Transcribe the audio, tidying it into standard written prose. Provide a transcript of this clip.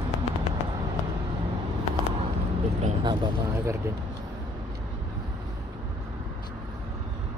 Sobrang haba mga garden.